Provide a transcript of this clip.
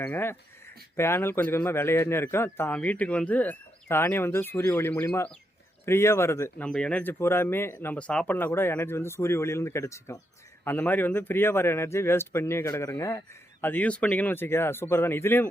Panel கொஞ்சம் கொஞ்சமாக விலையேறினே இருக்கும். தான் வீட்டுக்கு வந்து தானே வந்து சூரிய ஒளி மூலிமா ஃப்ரீயாக வருது. நம்ம எனர்ஜி பூராமே நம்ம சாப்பிட்லாம் கூட எனர்ஜி வந்து சூரிய ஒளியிலேருந்து கிடச்சிக்கும். அந்த மாதிரி வந்து ஃப்ரீயாக வர எனர்ஜி வேஸ்ட் பண்ணியே கிடக்குறேங்க. அது யூஸ் பண்ணிக்கணும்னு வச்சுக்க, சூப்பர் தானே. இதுலேயும்.